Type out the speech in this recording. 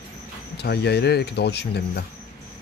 자, 이 아이를 이렇게 넣어주시면 됩니다.